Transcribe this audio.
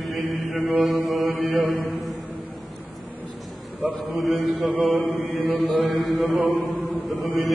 Святейшего Антония, Ахтубинского и Еносаевского, да.